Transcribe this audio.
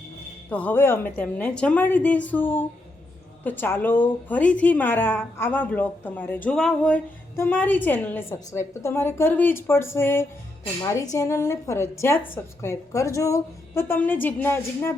તો હવે અમે તેમને જમાડી દઈશું. તો ચાલો, ફરીથી મારા આવા બ્લોગ તમારે જોવા હોય તો મારી ચેનલને સબસ્ક્રાઈબ તો તમારે કરવી જ પડશે. તો મારી ચેનલને ફરજિયાત સબસ્ક્રાઈબ કરજો, તો તમને જિજ્ઞા.